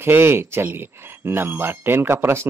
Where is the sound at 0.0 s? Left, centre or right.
Right.